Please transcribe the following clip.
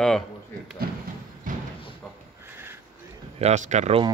Joo. Jaskan.